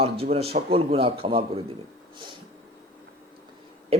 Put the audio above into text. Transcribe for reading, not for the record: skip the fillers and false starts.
জীবনের সকল গুনাহ ক্ষমা করে দেবেন।